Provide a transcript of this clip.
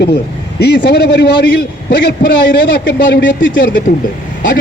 ഈ സമരപരിപാടിയിൽ പ്രഗത്ഭരായ നേതാക്കന്മാർ ഇവിടെ എത്തിച്ചേർന്നിട്ടുണ്ട്.